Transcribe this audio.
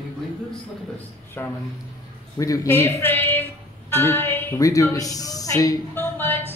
Can you believe this? Look at this, Sharman. We do Hey friend, hi. We do How are you? Thank you so much.